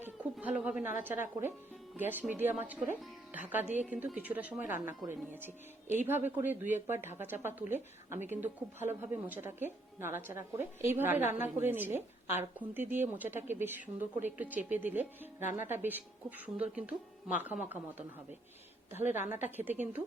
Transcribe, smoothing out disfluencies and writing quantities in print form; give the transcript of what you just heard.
খুব ভালোভাবে নাড়াচাড়া করে গ্যাস মিডিয়াম আঁচ করে ঢাকা দিয়ে কিন্তু কিছুটা সময় রান্না করে নিয়েছি। এইভাবে করে দুই একবার ঢাকা চাপা তুলে আমি কিন্তু খুব ভালোভাবে মোচাটাকে নাড়াচাড়া করে এইভাবে রান্না করে নিলে আর খুন্তি দিয়ে মোচাটাকে বেশ সুন্দর করে একটু চেপে দিলে রান্নাটা বেশ খুব সুন্দর কিন্তু মাখা মাখা মতন হবে। তাহলে রান্নাটা খেতে কিন্তু।